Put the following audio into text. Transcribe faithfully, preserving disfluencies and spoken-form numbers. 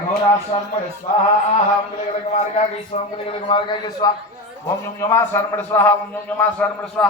ఘోరాశర్మణ స్వాహ. ఆహాం గిలగిల కుమారికా స్వాం గిలగిల కుమారికా స్వాహ. ఓం యుం యుమా శర్మణ స్వాహ. ఓం యుం యుమా శర్మణ స్వాహ.